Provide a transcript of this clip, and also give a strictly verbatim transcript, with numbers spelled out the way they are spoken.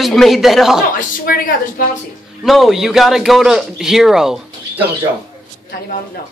Just made that up. No, I swear to God, there's bouncy. No, you gotta go to Hero. Double jump. Tiny bomb? No.